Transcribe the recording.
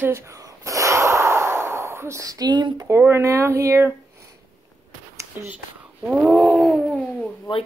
Is steam pouring out here. Just whoa, like.